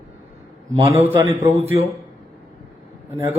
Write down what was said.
માનવતાની પ્રવૃત્તિઓ અને.